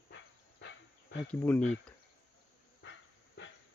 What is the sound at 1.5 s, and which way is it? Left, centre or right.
Speech, centre.